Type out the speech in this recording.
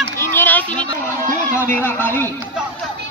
Inyo na si Puno ni Rakali.